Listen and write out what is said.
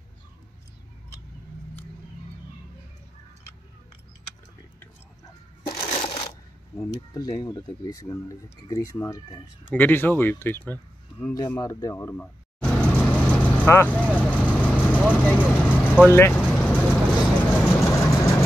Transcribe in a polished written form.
वो निप्पल ले उधर तक ग्रीस गन ले, ग्रीस मारते हैं इसमें। ग्रीस हो गई तो इसमें। ले मार दे और मार। हाँ कौन ले।